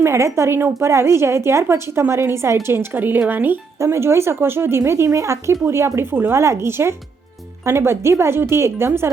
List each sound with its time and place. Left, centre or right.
0.0 s speech: right